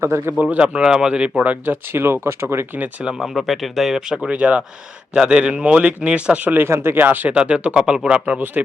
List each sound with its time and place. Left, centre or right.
0.0 s speech: right
0.5 s speech: centre
1.6 s speech: right
3.0 s speech: centre
4.3 s a man's voice: right
6.7 s speech: right
7.3 s a man's voice: centre